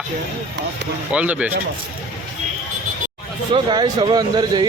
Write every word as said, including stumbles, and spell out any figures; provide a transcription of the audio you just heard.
All the best. So guys, હવે અંદર જઈએ.